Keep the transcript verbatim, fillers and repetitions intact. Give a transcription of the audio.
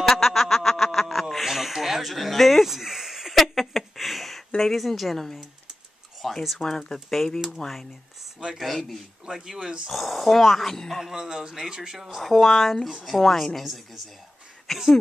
One of four hundred This, ladies and gentlemen, Juan. is one of the baby Winans. Like a, Baby. Like you was Juan. on one of those nature shows. Like, Juan And this Winans. is a gazelle.